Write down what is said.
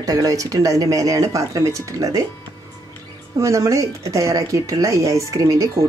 വെച്ചിട്ടുണ്ട്. അതിന്റെ മേലെയാണ് പാത്രം വെച്ചിട്ടുള്ളത്. അപ്പോൾ നമ്മൾ തയ്യാറാക്കിയിട്ടുള്ള ഈ ഐസ്ക്രീമിന്റെ.